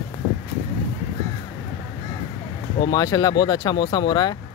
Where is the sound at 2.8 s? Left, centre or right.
Centre.